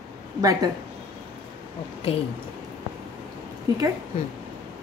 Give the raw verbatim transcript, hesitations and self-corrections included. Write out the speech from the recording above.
Batter. Okay. ठीक आहे. हम्म.